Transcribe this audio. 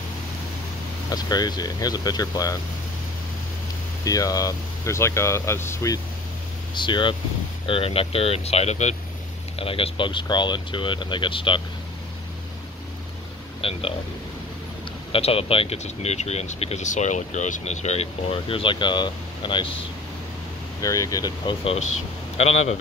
That's crazy. And here's a pitcher plant. There's like a sweet syrup or nectar inside of it, and I guess bugs crawl into it and they get stuck. And that's how the plant gets its nutrients, because the soil it grows in is very poor. Here's like a nice variegated pothos. I don't have a